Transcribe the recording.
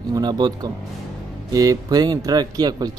En una botcon. Pueden entrar aquí a cualquier